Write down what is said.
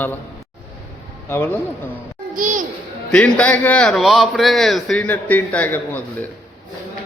आवडला ना? तीन टायगर, बापरे, श्रीने तीन टायगर मोजले.